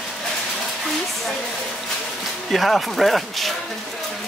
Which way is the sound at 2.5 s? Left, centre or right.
Centre.